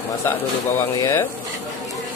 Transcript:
Masak dulu bawang dia.